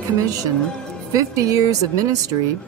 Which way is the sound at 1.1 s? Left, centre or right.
Right.